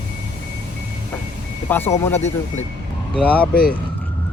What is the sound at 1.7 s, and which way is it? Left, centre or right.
A man's voice, centre.